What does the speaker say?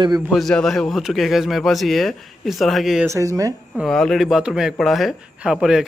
भी बहुत ज़्यादा है हो चुके हैं गाइस मेरे पास। ये इस तरह के ये साइज़ में ऑलरेडी बाथरूम में एक पड़ा है, यहाँ पर एक।